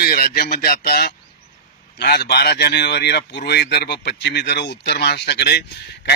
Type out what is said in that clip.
राज्यामध्ये आता आज 12 जानेवारीला पूर्व विदर्भ, पश्चिम विदर्भ, उत्तर महाराष्ट्राकडे काही.